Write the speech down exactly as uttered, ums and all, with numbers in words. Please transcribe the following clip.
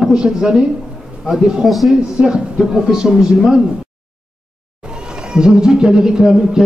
Prochaines années à des Français, certes de confession musulmane, aujourd'hui qui allaient réclamer, qui